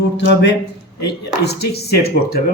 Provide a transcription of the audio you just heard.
করতে হবে, এই স্টিক সেট করতে হবে।